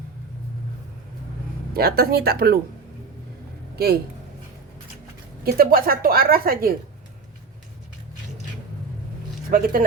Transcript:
Yang atas ni tak perlu. Okey. Kita buat satu arah saja. Sebab kita nak